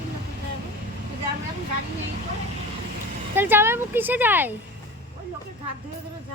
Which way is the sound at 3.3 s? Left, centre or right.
Centre.